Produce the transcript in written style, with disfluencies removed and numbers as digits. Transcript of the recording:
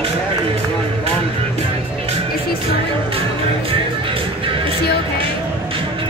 Is he slowing down? Is he okay?